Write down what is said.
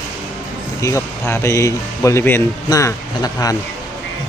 เมื่อกี้ก็พาไปบริเวณหน้าธนาคาร